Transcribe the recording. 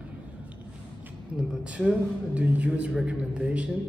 Number two, do you use recommendation?